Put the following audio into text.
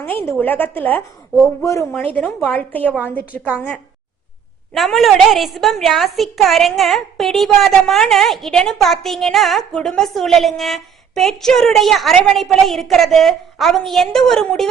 இந்த உலகத்துல ஒவ்வொரு மனிதனும் வாழ்க்கைய வாழ்ந்துட்டு இருக்காங்க. நம்மளோட ரிஷபம் ராசிக்காரங்க பிடிவாதமான இடம்னு பாத்தீங்கன்னா குடும்ப சூழலுங்க. பெற்றோருடைய அரவணைப்புல இருக்கிறது. அவங்க எந்த ஒரு முடிவு